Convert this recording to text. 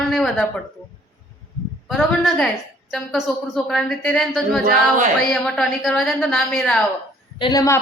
નહીં વધારે પડતું, બરોબર ને ગાઈસ? ચમકે છોકરું છોકરાની રીતે રહે ને તો જ મજા આવે. પછી એમાં ટોની કરવા જાય ને તો ના મેરા આવે. એટલે.